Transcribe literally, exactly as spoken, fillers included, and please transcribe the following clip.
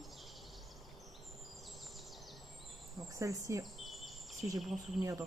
Donc celle-ci, si j'ai bon souvenir, donc